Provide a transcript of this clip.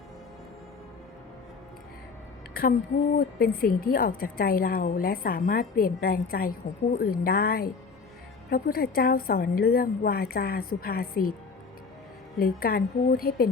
คำพูดเป็นสิ่งที่ออกจากใจเราและสามารถเปลี่ยนแปลงใจของผู้อื่นได้ พระพุทธเจ้าสอนเรื่องวาจาสุภาษิต หรือการพูดให้เป็น